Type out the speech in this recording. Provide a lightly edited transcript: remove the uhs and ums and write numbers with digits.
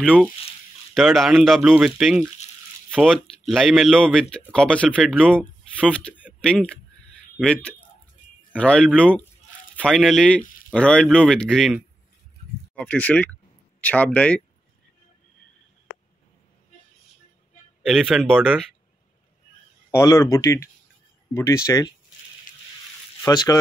Blue, third Ananda blue with pink, fourth lime yellow with copper sulphate blue, fifth pink with royal blue, finally royal blue with green. Softy silk, chap dye, elephant border, all over booty style. First color.